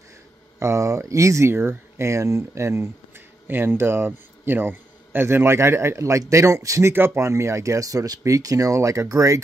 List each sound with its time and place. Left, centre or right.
0.6 s speech: right
1.5 s speech: right
3.4 s a man's voice: right
6.9 s speech: right